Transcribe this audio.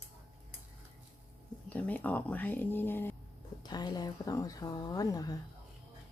มันจะไม่ออกมาให้ไอ้นี่แน่ๆสุดท้ายแล้วก็ต้องเอาช้อนนะคะ